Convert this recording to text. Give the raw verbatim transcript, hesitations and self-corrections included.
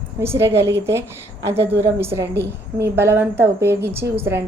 విసరగలిగితే అంత దూరం విసరండి. మీ బలమంతా ఉపయోగించి విసరండి.